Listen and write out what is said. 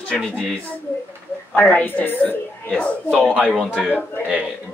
Opportunities arises. Yes. So I want to